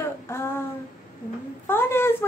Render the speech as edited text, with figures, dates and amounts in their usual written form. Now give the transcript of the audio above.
Fun is